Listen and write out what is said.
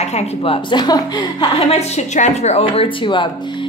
I can't keep up, so I might should transfer over to